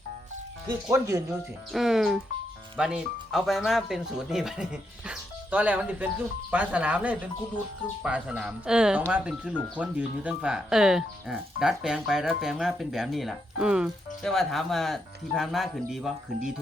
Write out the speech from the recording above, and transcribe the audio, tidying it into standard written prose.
คือคนยืนอยู่สิ อืม บัดนี้เอาไปมาเป็นสูตรนี่บัดนี้ ตอนแรกมันสิเป็นคือปลาสลามเลยเป็นคุรุดคือปลาสลาม เออ ต่อมาเป็นคือลูกคนยืนอยู่ตั้งฟ้า เออ ดัดแปลงไปดัดแปลงมาเป็นแบบนี้ล่ะ อืม แต่ว่าถามว่าที่ผ่านมาขึ้นดีบ่ขึ้นดี